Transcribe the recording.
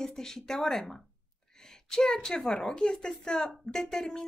Este și teorema. Ceea ce vă rog este să determinați.